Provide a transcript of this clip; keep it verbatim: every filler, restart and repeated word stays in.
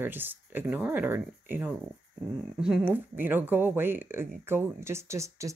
Or just ignore it, or, you know, move, you know, go away, go just, just, just.